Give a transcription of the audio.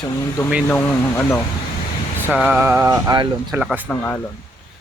Yung dumi nung ano sa alon, sa lakas ng alon.